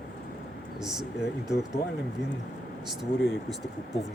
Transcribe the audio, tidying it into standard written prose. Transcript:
З інтелектуальним він створює якусь таку повноту.